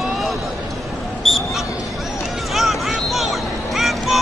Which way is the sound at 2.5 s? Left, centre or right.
Centre.